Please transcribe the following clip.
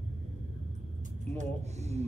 もう、